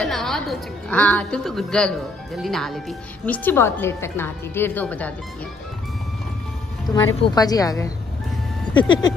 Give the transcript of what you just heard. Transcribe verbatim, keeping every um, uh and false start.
नहा धो चुकी। हाँ तुम तो गुड गर्ल हो, जल्दी नहा लेती। मिष्टी बहुत लेट तक नहाती, डेढ़ दो बजा देती है। तुम्हारे फूफा जी आ गए।